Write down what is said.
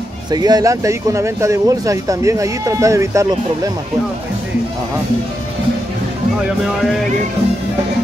Seguí adelante ahí con la venta de bolsas y también allí trata de evitar los problemas, pues. No, pues sí. Ajá. No, yo me voy a ver.